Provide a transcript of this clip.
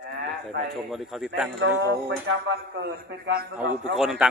เดี๋ยวค่อยมาชมตอนที่เขาติดตั้ง ตอนนี้เขา ประจำวันเกิดเป็นการ เอาอุปกรณ์ต่างๆ